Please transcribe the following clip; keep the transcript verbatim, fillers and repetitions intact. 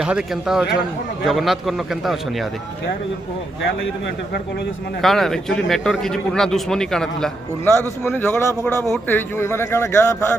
ଇହାଦେ କେନ୍ତା ଅଛନ୍ ଜଗନ୍ନାଥ କର୍ଣ୍ଣ, କେନ୍ତା ଅଛନ୍ ଇହାଦେ? କାଣା ଆକ୍ଚୁଆଲି ମ୍ୟାଟର କିଛି ପୁରୁଣା ଦୁଶ୍ମନୀ କାଣା ଥିଲା? ପୁରୁଣା ଦୁଶ୍ମନୀ, ଝଗଡ଼ା ଫଗଡ଼ା ବହୁତ ହେଇଛୁ। ଏମାନେ କାଣା ଗାଁ ଫାଁ।